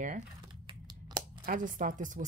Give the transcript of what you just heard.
I just thought this was